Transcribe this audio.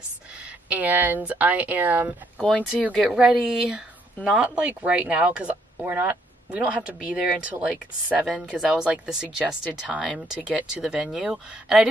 And I am going to get ready, not like right now, because we don't have to be there until like 7, because that was like the suggested time to get to the venue. And I